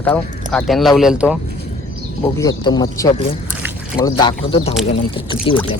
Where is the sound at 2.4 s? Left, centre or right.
Centre.